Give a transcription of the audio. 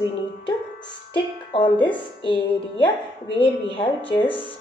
We need to stick on this area where we have just